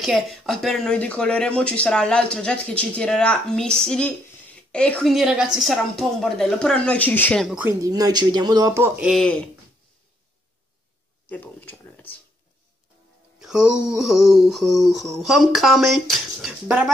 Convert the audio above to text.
Che appena noi decolleremo ci sarà l'altro jet che ci tirerà missili e quindi, ragazzi, sarà un po' un bordello, però noi ci riusciremo, quindi noi ci vediamo dopo e boom, ciao ragazzi. Ho ho ho ho, homecoming.